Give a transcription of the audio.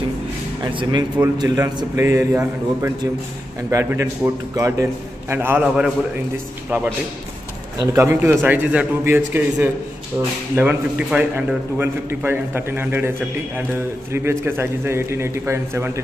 And swimming pool, children's play area and open gym and badminton court, garden and all available in this property. And coming to the size is a 2 BHK is a 1155 and 1255 and 1300 SFT, and 3 BHK size is a 1885 and 17.